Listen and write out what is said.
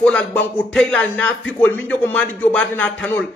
Folaalu, banku tayilaalu, naafikoolu, miŋ joko Madi Jobarteh niŋ a tanoolu.